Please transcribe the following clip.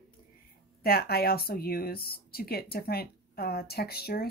that I also use to get different textures.